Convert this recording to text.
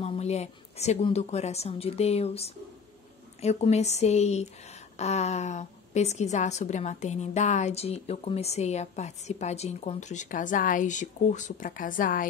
Uma mulher segundo o coração de Deus. Eu comecei a pesquisar sobre a maternidade, eu comecei a participar de encontros de casais, de curso para casais.